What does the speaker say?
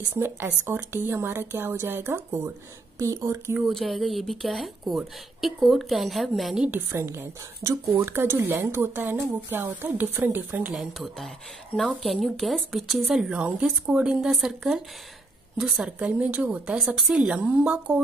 इसमें S और T हमारा क्या हो जाएगा? कोड। P और Q हो जाएगा, ये भी क्या है? Chord. A chord can have many different length. जो कोड का जो लेंथ होता है ना वो क्या होता है? Different different length होता है। Now can you guess which is the longest chord in the circle? जो सर्कल में जो होता है सबसे लंबा कोड।